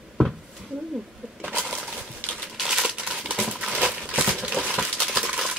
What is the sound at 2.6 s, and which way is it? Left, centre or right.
Crumpling, centre.